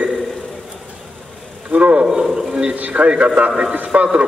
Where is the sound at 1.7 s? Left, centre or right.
Right.